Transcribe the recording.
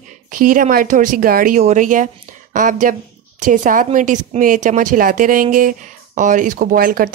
खीर हमारी थोड़ी सी गाढ़ी हो रही है। आप जब 6-7 मिनट इसमें चम्मच हिलाते रहेंगे और इसको बॉयल करते।